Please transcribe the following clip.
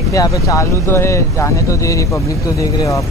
यहाँ पे चालू तो है, जाने तो दे रही पब्लिक तो देख रहे हो आप।